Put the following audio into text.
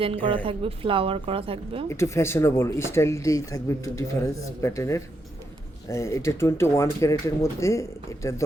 Design করা থাকবে, flower করা থাকবে, একটু ফ্যাশনেবল স্টাইলটাই থাকবে, একটু ডিফারেন্স প্যাটার্নের। এটা 21 ক্যারেটের মধ্যে, এটা।